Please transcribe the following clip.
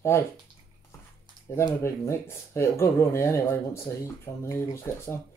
Right, you have a big mix. It'll go runny anyway once the heat from the noodles gets on.